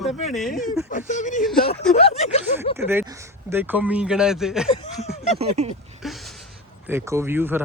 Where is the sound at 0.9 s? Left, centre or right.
Left.